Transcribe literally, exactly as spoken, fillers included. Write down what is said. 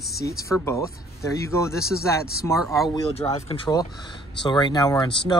Seats for both. There you go. This is that smart all-wheel drive control. So right now we're in snow.